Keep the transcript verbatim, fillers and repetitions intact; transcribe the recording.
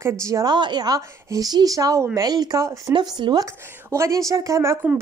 كتجي رائعة هشيشه ومعلكه في نفس الوقت، وغادي نشاركها معكم.